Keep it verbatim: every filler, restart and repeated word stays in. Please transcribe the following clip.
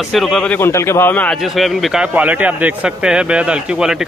अस्सी रुपए प्रति क्विंटल के भाव में आज ये सोयाबीन बिका है। क्वालिटी आप देख सकते हैं, बेहद हल्की क्वालिटी।